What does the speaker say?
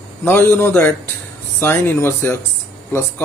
Now you know that sine inverse x plus